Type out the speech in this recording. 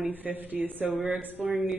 2050. So we were exploring new